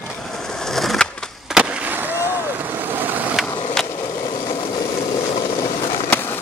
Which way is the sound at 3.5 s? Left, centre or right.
Left.